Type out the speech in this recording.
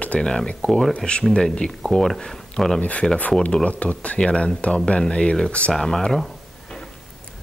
Történelmi kor, és mindegyik kor valamiféle fordulatot jelent a benne élők számára.